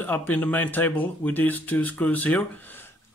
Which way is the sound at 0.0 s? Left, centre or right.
Centre.